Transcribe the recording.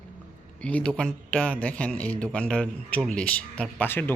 এই দোকানটা দেখেন, এই দোকানটার 40, তার পাশের।